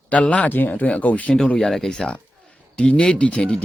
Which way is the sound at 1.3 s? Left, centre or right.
Centre.